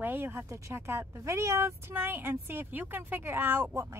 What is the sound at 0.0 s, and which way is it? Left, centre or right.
A woman's voice, right.